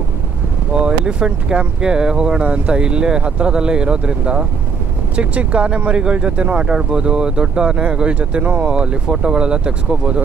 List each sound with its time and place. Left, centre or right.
0.7 s speech: centre